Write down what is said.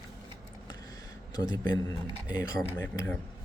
ตัวที่เป็น ACOM Max นะครับ